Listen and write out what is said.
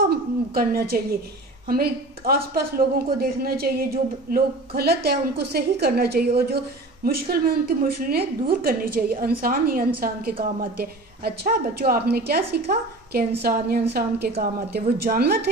करना चाहिए। हमें आसपास लोगों को देखना चाहिए, जो लोग गलत है उनको सही करना चाहिए और जो मुश्किल में उनकी मुश्किलें दूर करनी चाहिए। इंसान ही इंसान के काम आते हैं। अच्छा बच्चों, आपने क्या सीखा कि इंसान ही इंसान के काम आते हैं। वो जानवर थे।